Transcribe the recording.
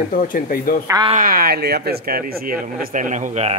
1982. Ah, le voy a pescar y sí, el hombre está en la jugada.